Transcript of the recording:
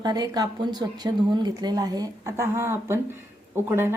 प्रकारे कापून स्वच्छ धुवून घेतलेला आहे. आता हा आपण उकडायला.